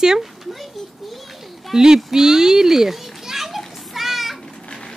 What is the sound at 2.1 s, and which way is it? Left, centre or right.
Children playing, centre.